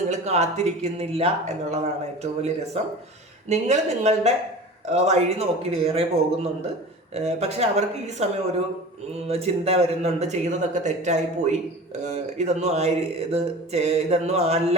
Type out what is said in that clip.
നിങ്ങൾ കാത്തിരിക്കുന്നില്ല എന്നുള്ളതാണ് ഏറ്റവും വലിയ രസം. നിങ്ങൾ നിങ്ങളുടെ വഴി നോക്കി വേറെ പോകുന്നുണ്ട്. പക്ഷെ അവർക്ക് ഈ സമയം ഒരു ചിന്ത വരുന്നുണ്ട്, ചെയ്തതൊക്കെ തെറ്റായി പോയി, ഇതൊന്നും അല്ല.